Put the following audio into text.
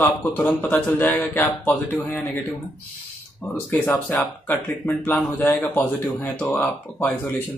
आपको तुरंत पता चल जाएगा कि आप पॉजिटिव हैं या नेगेटिव हैं और उसके हिसाब से आपका ट्रीटमेंट प्लान हो जाएगा। पॉजिटिव हैं तो आपको आइसोलेशन।